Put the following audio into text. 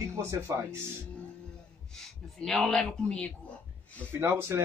Que você faz? No final eu levo comigo. No final você leva.